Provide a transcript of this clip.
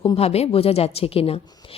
ভাবে বোঝা যাচ্ছে কিনা।